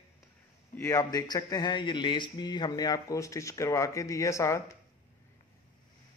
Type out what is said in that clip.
ये आप देख सकते हैं, ये लेस भी हमने आपको स्टिच करवा के दी है साथ।